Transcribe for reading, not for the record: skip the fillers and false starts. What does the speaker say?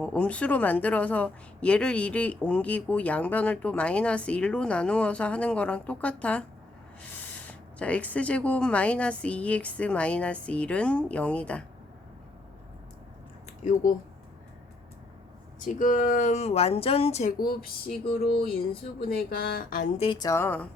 음수로 만들어서 얘를 1이 옮기고 양변을 또 마이너스 1로 나누어서 하는 거랑 똑같아. 자, x제곱 마이너스 2x 마이너스 1은 0이다. 요거 지금 완전 제곱식으로 인수분해가 안 되죠.